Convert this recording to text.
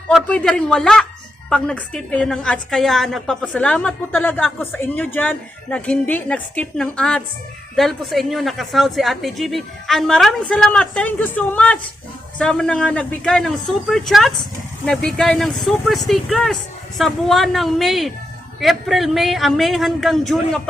Or pwede rin wala pag nag-skip kayo ng ads. Kaya nagpapasalamat po talaga ako sa inyo dyan na hindi nag-skip ng ads. Dahil po sa inyo nakasahod si Ate GB. And maraming salamat. Thank you so much sa mga nga nagbigay ng super chats, nagbigay ng super stickers sa buwan ng May, April, May, May hanggang June nga.